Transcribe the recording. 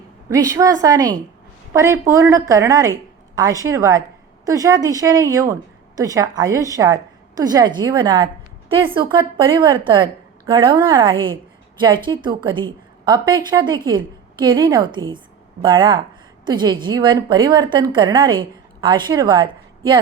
विश्वासाने परिपूर्ण करणारे आशीर्वाद तुझ्या दिशेने येऊन तुझ्या आयुष्यात, तुझ्या जीवनात ते सुखद परिवर्तन घडवणार आहेत, ज्याची तू कधी अपेक्षा देखील केली नव्हतीस. बाळा, तुझे जीवन परिवर्तन करणारे आशीर्वाद या.